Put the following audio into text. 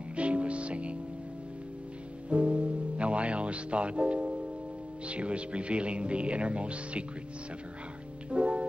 She was singing. No, I always thought she was revealing the innermost secrets of her heart.